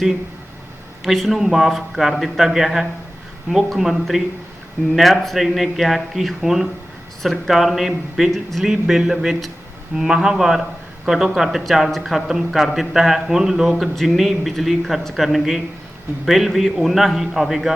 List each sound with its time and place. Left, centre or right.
1.0 s speech: centre